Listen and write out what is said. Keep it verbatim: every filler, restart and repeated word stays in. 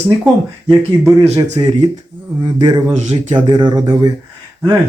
Захисником, який береже цей рід, е, дерево життя, дерево родове. Знаєш?